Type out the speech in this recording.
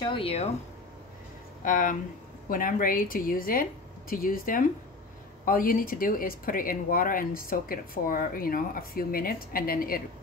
Show you when I'm ready to use them, all you need to do is put it in water and soak it for, you know, a few minutes, and then it